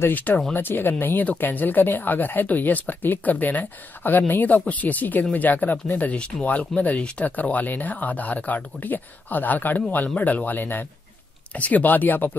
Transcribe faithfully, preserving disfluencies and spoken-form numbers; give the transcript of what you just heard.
Register होना चाहिए। अगर नहीं है तो कैंसिल करें, अगर है तो येस पर क्लिक कर देना है। अगर नहीं है तो आपको C S C केंद्र में जाकर अपने रजिस्टर मोबाइल में रजिस्टर करवा लेना है आधार कार्ड को, ठीक है। आधार कार्ड में मोबाइल नंबर डलवा लेना है। इसके बाद ही आप अप्लाई।